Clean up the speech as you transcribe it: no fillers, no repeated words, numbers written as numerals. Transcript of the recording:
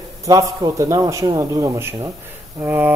трафика от една машина на друга машина.